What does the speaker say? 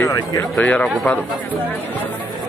Estoy ahora ocupado.